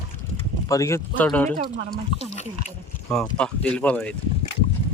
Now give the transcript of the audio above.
పరిగెత్తాడు ఆడు. మనం మంచి సంగతి వెళ్ళిపోదాం. వెళ్ళిపోదాం అయితే.